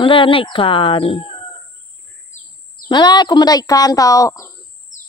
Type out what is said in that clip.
Ada anak ikan. Nadai aku meda ikan tau.